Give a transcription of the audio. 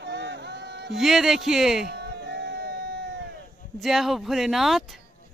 ये देखिए, जय हो भोलेनाथ।